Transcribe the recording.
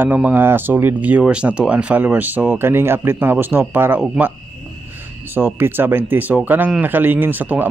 Ano mga solid viewers na to and followers. So kaning update, mga boss, no, para ugma. So petsa 20. So kanang nakalingin sa tunga.